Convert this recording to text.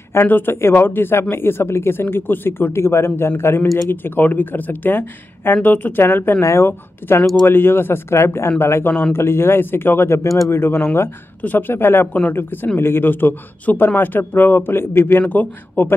And दोस्तों about this app में इस एप्लीकेशन की कुछ सिक्योरिटी के बारे में जानकारी मिल जाएगी, चेकआउट भी कर सकते हैं। एंड दोस्तों चैनल पर नए हो तो चैनल को कर लीजिएगा subscribe and bell icon on कर लीजिएगा। इससे क्या होगा, जब भी मैं वीडियो बनाऊंगा तो सबसे पहले आपको नोटिफिकेशन मिलेगी। दोस्तों super master pro VPN को ओपन।